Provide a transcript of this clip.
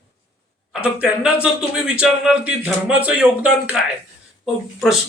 आता त्यांना जर तुम्ही विचारणार की धर्माचं योगदान काय, मग प्रश्न.